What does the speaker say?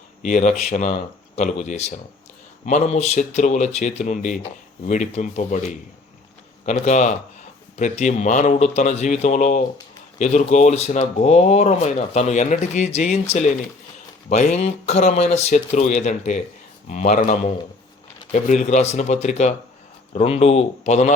ఈ రక్షణ కలుగుజేసెను. మనము శత్రువుల చేతి నుండి విడిపింపబడి. కనుక ప్రతి మానవుడు తన జీవితంలో ఎదుర్కోవలసిన ఘోరమైన, తను ఎన్నటికీ జయించలేని భయంకరమైన శత్రువు ఏదంటే మరణము. హెబ్రీయులకు రాసిన పత్రిక 2:14.